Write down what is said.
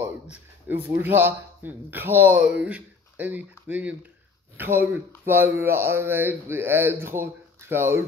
If we're talking cars, anything in carbon fiber automatically adds horsepower.